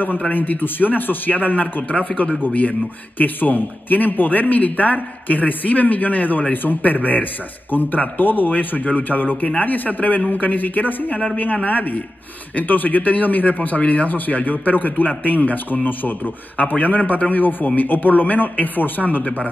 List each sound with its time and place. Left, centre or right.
0.3 s speech: left
19.2 s speech: left